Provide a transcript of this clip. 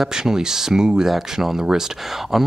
Exceptionally smooth action on the wrist.